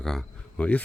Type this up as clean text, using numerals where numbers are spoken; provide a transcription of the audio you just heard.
가.